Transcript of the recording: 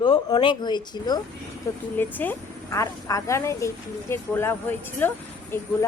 অনেক হয়েছিল, তো তুলেছে। আর বাগানে এই তিনটে গোলাপ হয়েছিল, এই গোলাপ।